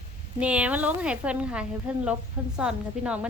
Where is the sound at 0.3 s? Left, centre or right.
Centre.